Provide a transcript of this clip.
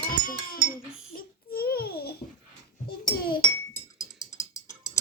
Sürüyoruz. Bitti. Bitti.